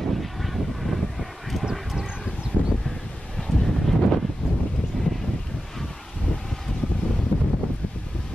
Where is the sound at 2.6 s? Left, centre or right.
Right.